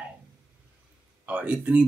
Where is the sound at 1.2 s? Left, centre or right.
Centre.